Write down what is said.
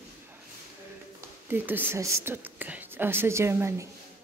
Dito sa Stuttgart, sa Germany.